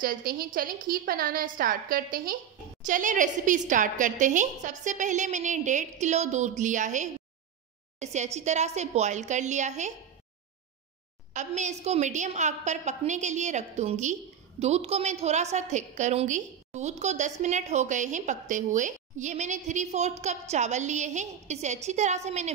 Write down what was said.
चलते हैं। चलें खीर बनाना स्टार्ट करते हैं। चलें रेसिपी स्टार्ट करते हैं। सबसे पहले मैंने 1.5 किलो दूध लिया है, इसे अच्छी तरह से बॉईल कर लिया है। अब मैं इसको मीडियम आग पर पकने के लिए रख दूंगी। दूध को मैं थोड़ा सा थिक करूंगी। दूध को 10 मिनट हो गए हैं पकते हुए। ये मैंने 3/4 कप चावल लिए हैं। इसे अच्छी तरह से मैंने